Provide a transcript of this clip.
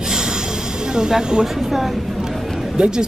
So exactly what she said? They just